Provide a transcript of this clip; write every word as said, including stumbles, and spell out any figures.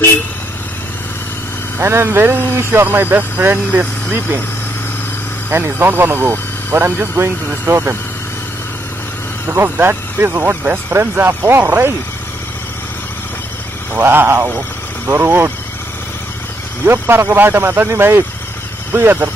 And I'm very sure my best friend is sleeping and he's not gonna go. But I'm just going to disturb him. Because that is what best friends are for, right? Wow, the road. यो पाराको बाटोमा त नि भाइ दुई हजार।